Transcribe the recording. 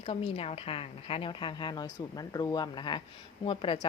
ก็มีแนวทางนะคะ แนวทางฮานอยสูตรมัดรวมนะคะ งวดประจ